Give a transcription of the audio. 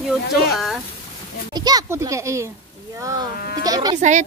Yucu ah. Iki aku dikei. Iya. Dikei saya.